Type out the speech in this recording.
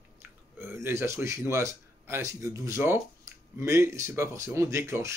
Les astrologies chinoises a un cycle de 12 ans, mais ce n'est pas forcément déclenché.